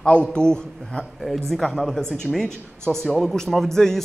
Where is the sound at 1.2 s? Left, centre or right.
Centre.